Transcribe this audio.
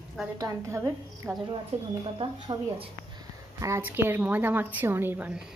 গাজরটা আনতে হবে, গাজরও আছে, ধনেপাতা সবই আছে। আর আজকের ময়দা মাখছে অনির্বাণ।